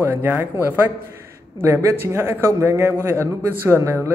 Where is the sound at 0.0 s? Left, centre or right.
Right.